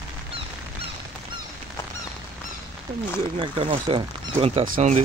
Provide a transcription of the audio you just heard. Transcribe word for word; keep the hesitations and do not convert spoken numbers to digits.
Vamos ver como é que tá a nossa plantação de